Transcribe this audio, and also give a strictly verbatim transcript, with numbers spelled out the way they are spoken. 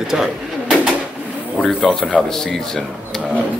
The time. What are your thoughts on how the season uh,